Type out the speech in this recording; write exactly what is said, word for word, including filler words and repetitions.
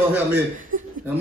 Her med.